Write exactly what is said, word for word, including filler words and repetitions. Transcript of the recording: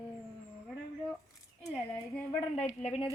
ഇവിടെ ഇവിടെ ഇല്ല ഇല്ല, ഇത് ഇവിടെ ഉണ്ടായിട്ടില്ല. പിന്നെ.